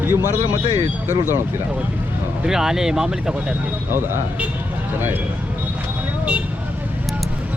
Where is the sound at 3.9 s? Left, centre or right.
Right.